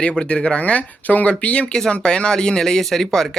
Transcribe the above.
தெரியப்படுத்தியிருக்கிறாங்க. So உங்கள் PM Kisan பயனாளியின் நிலையை சரிபார்க்க.